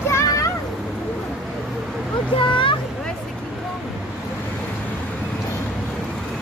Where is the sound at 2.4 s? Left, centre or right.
Left.